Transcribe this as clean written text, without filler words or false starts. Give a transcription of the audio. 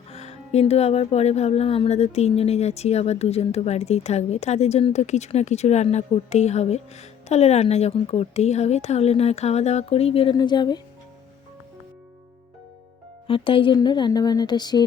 কিন্তু আবার পরে ভাবলাম আমরা তো তিনজনে যাচ্ছি, আবার দুজন তো বাড়িতেই থাকবে, তাদের জন্য তো কিছু না কিছু রান্না করতেই হবে। তাহলে রান্না যখন করতেই হবে তাহলে নয় খাওয়া দাওয়া করেই বেরোনো যাবে। আর তাই জন্য রান্নাবান্নাটা সেরে।